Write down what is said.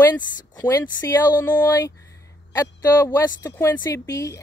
Quincy, Illinois, at the west of Quincy,